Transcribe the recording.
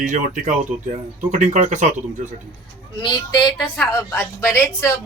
जेव्हा टीका होत होत्या, तो कठीण काळ कसा होता तुमच्यासाठी? मी ते तर बरेच.